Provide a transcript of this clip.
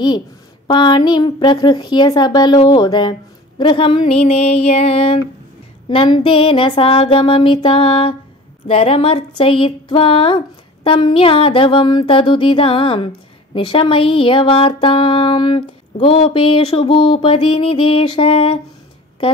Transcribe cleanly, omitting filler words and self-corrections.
पाणिं प्रगृह्य सबलोद गृहं निनेय। नन्देन सागममिता दरमर्चयित्वा तं यादवं तदुदिदां निशमय्य वार्तां। गोपेषु भूपतिनिदेश।